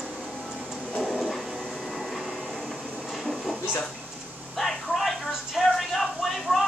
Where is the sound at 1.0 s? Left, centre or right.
Centre.